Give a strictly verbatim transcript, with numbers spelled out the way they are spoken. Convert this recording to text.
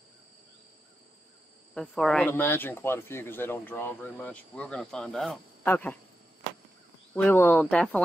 Before I would I imagine quite a few because they don't draw very much. We're gonna find out. Okay. We will definitely.